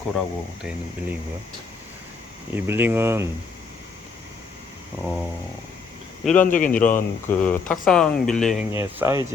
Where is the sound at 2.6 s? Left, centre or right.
Centre.